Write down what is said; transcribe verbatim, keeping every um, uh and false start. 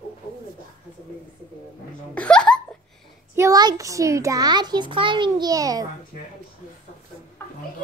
He likes you, Dad. He's climbing you.